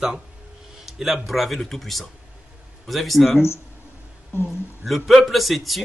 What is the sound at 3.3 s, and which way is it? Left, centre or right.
Speech, left.